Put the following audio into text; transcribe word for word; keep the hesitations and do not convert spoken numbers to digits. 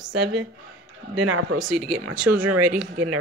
Seven. Then I proceed to get my children ready, getting their